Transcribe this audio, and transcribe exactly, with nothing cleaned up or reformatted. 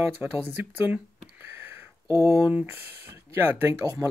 zweitausendsiebzehn. Und ja, denkt auch mal